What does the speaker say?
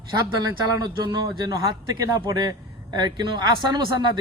সাবধানে চালানোর জন্য, যেন হাত থেকে না পড়ে, কোনো আসান মাসান না।